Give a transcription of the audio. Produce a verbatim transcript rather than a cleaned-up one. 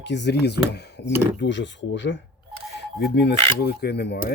І зрізу у них дуже схоже. Відмінності великої немає.